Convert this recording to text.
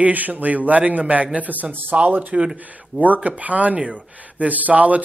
Patiently letting the magnificent solitude work upon you. This solitude.